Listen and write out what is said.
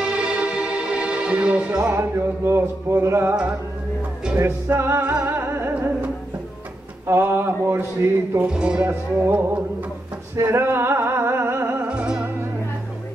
Y los años nos podrán besar, amorcito corazón será.